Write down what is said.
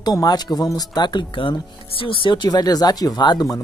Automático, vamos estar clicando. Se o seu tiver desativado, mano,